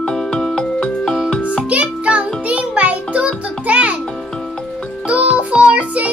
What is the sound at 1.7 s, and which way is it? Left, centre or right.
Music, right.